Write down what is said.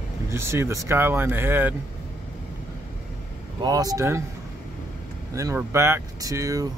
You just see the skyline ahead of Austin. And then we're back to